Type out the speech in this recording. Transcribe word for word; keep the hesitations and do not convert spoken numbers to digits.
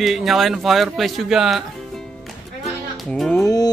Nyalain fireplace juga. Uh.